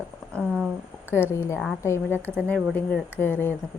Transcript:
കയറിയില്ലേ, ആ ടൈമിലൊക്കെ തന്നെ ഇവിടെയും കയറിയിരുന്നു.